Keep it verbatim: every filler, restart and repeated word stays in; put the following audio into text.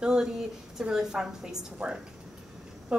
It's a really fun place to work. But